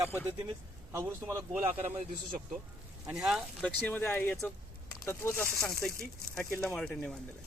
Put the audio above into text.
या पद्धतीनेच हा बुरुज तुम्हाला गोल आकारामध्ये दिसू शकतो आणि हा दक्षिणेमध्ये आहे. याचं तत्वच असं सांगतंय की हा किल्ला मराठ्यांनी बांधलेला आहे.